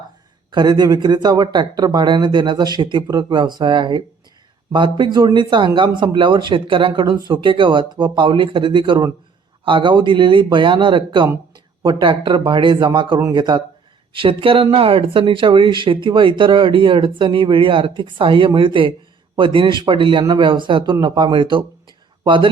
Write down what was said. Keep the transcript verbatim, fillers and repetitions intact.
खरेदी विक्रीचा व ट्रॅक्टर भाड्याने देण्याचा शेतीपूरक व्यवसाय आहे. भातपीक जोडणीचा हंगाम संपल्यावर शेतकऱ्यांकडून सुके गवत व पावली खरेदी करून आगाऊ दिलेली बयाना रक्कम व ट्रॅक्टर भाडे जमा करून घेतात. शेतकऱ्यांना अडचणीच्या वेळी शेती व इतर अडीअडचणीवेळी आर्थिक सहाय्य मिळते व दिनेश पाटील यांना व्यवसायातून नफा मिळतो. वादळी.